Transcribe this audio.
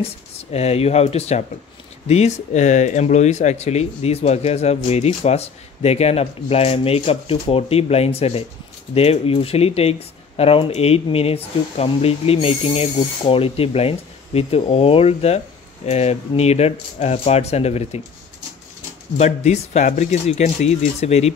You have to staple. These employees, actually these workers are very fast. They can make up to 40 blinds a day. They usually takes around 8 minutes to completely making a good quality blinds with all the needed parts and everything. But this fabric, as you can see, this is very